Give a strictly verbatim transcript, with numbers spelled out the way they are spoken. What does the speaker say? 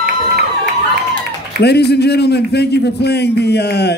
Ladies and gentlemen, thank you for playing the uh,